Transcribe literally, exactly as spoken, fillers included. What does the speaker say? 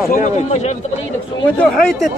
الله يجعل تقليدك. وتحيت.